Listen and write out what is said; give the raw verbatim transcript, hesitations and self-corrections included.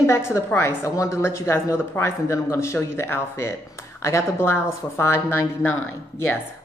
Back to the price. I wanted to let you guys know the price, and then I'm gonna show you the outfit. I got the blouse for five ninety-nine. Yes,